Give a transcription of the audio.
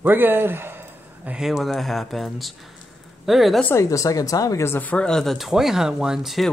We're good. I hate when that happens. Literally, that's like the second time because the Toy Hunt one too.